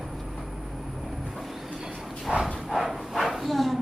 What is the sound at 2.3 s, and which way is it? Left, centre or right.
Clip-clop, centre.